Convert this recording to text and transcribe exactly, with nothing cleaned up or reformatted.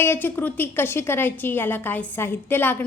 याची कृती कशी करायची, याला काय साहित्य लागणार.